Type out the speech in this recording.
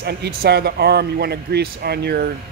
On each side of the arm, you want to grease on your